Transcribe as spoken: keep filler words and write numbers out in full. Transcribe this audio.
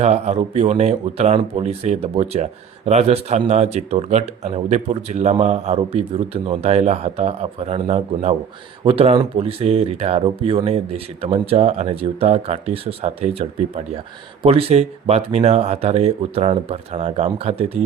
આરોપીઓને ઉત્તરાયણ પોલીસે દબોચ્યા. રાજસ્થાનના ચિત્તોડગઢ અને ઉદયપુર જિલ્લામાં આરોપી વિરુદ્ધ નોંધાયેલા હતા અપહરણના ગુનાઓ. ઉત્તરાયણ પોલીસે રીઢા આરોપીઓને દેશી તમંચા અને જીવતા કાર્ટીસ સાથે ઝડપી પાડ્યા. પોલીસે બાતમીના આધારે ઉત્તરાયણ ભરથાણા ગામ ખાતેથી.